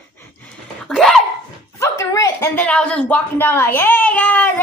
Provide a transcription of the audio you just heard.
Okay, fucking rip. And then I was just walking down like, hey guys.